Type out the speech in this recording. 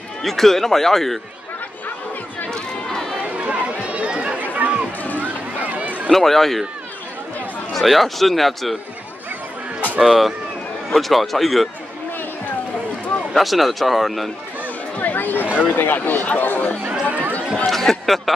You could. Ain't nobody out here. Ain't nobody out here. So y'all shouldn't have to, what you call it? Try, you good. Y'all shouldn't have to try hard or nothing. Everything I do is try hard.